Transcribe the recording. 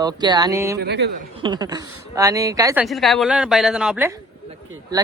Okay, आणि काय सांगशील, काय बोलला बैलाचं नाव आपले? लक्की.